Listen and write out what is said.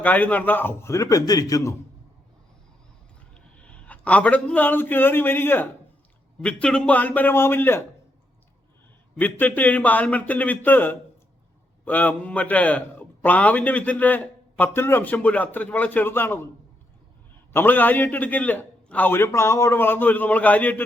കാര്യം നടന്നാൽ അതിനിപ്പോൾ എന്തിരിക്കുന്നു? അവിടെ നിന്നാണ് കയറി വരിക. വിത്തിടുമ്പോൾ ആൽമരമാവില്ല. വിത്തിട്ട് കഴിയുമ്പോൾ ആൽമരത്തിന്റെ വിത്ത് മറ്റേ പ്ലാവിന്റെ വിത്തിന്റെ 10-ലൊരു അംശം പോലും, അത്ര വളരെ ചെറുതാണത്. നമ്മൾ കാര്യമായിട്ട് എടുക്കില്ല. ആ ഒരു പ്ലാവ് അവിടെ വളർന്നു വരും, നമ്മൾ കാര്യമായിട്ട്.